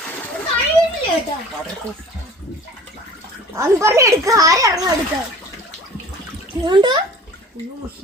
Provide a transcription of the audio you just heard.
താഴെ വീഴില്ല കേട്ടോ. അന്ന് പറഞ്ഞ എടുക്ക, ആരിറങ്ങാ എടുക്ക. ഉണ്ട്.